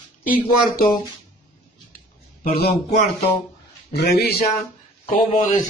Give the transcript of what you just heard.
Y cuarto, revisa cómo